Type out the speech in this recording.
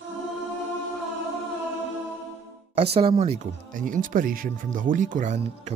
Assalamu alaikum, and your inspiration from the Holy Quran.